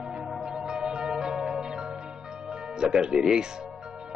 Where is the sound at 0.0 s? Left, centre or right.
Right.